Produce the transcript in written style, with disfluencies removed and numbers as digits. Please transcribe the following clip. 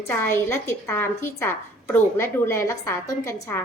ใจและติดตามที่จะปลูกและดูแลรักษาต้นกัญชา